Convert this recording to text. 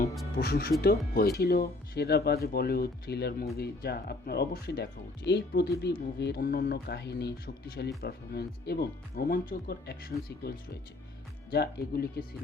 প্রশংসিত হয়েছিল। সেরা 5 বলিউড থ্রিলার মুভি যা আপনার অবশ্যই দেখা উচিত। এই প্রতিটি মুভির অন্যান্য কাহিনী, শক্তিশালী পারফরমেন্স এবং রোমাঞ্চকর অ্যাকশন সিকোয়েন্স রয়েছে, যা এগুলিকে।